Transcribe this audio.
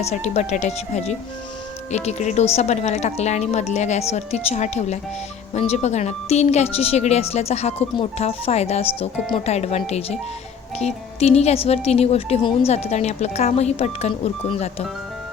साठी बटाट्याची भाजी, एकीकडे डोसा बनवायला टाकला आणि मधल्या गॅसवरती चहा ठेवला आहे. म्हणजे बघा ना, तीन गॅसची शेगडी असल्याचा हा खूप मोठा फायदा असतो, खूप मोठा ॲडव्हान्टेज आहे की तिन्ही गॅसवर तिन्ही गोष्टी होऊन जातात आणि आपलं कामही पटकन उरकून जातं.